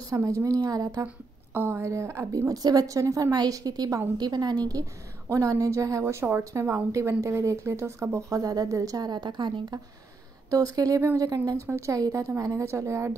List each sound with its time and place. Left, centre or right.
0.1 s a woman's voice: right
1.0 s a woman's voice: right
1.9 s speech: right
2.3 s a woman's voice: right
5.3 s speech: right
10.5 s a woman's voice: right
11.6 s speech: right